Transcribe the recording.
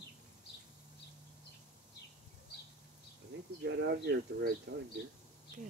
I think we got out here at the right time, dear. Good.